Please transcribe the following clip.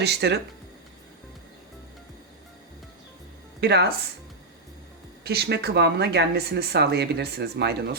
Karıştırıp biraz pişme kıvamına gelmesini sağlayabilirsiniz maydanoz.